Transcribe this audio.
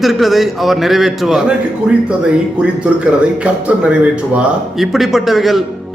குறித்திருக்கிறதை அவர் நிறைவேற்றுவார். எனக்கு குறித்ததை குறித்திருக்கிறதை கர்த்தர் நிறைவேற்றுவார். இப்படிப்பட்டவைகள்.